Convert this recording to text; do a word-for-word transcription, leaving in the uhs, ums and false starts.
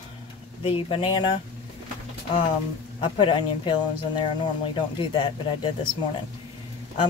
The banana, um, I put onion peelings in there. I normally don't do that, but I did this morning. I'm